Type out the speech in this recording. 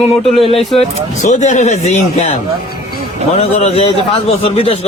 Auto লই লাইছো। Saudi আরবে যে ইনকাম, মনে করো যে এই যে 5 বছর বিদেশ।